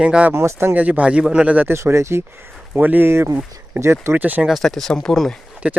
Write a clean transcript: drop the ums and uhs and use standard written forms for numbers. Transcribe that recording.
शेंगा मस्त याची भाजी बनवल्या जाते सोल्याची. वली जे तुरीच्या शेंगा असतात ते संपूर्ण त्याच्या.